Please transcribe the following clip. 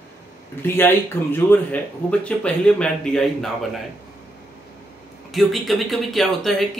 DI कमजोर है वो बच्चे पहले मैथ डीआई ना बनाए, क्योंकि कभी कभी क्या होता है कि।